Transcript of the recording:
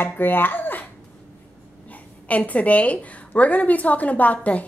Girl. And today we're going to be talking about the